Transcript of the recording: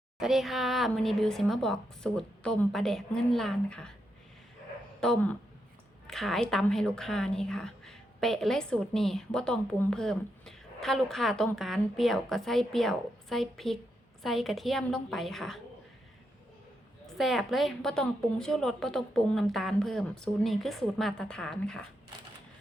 สวัสดีค่ะมื้อนี้บิวสิมาบอกสูตรต้มปลาแดกเงินล้านค่ะ ต้ม ขายตำให้ลูกค้านี่ค่ะ เป๊ะเลยสูตรนี่บ่ต้องปรุงเพิ่ม ถ้าลูกค้าต้องการเปรี้ยวก็ใส่เปรี้ยว ใส่พริก ใส่กระเทียมลงไปค่ะ แซ่บเลยบ่ต้องปรุงชูรสบ่ต้องปรุงน้ำตาลเพิ่ม สูตรนี้คือสูตรมาตรฐานค่ะ